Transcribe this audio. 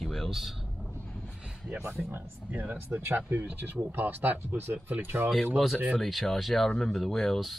Wheels. Yeah, but I think that's the chap who's just walked past. That was at Fully Charged. It was at Fully Charged, yeah, I remember the wheels.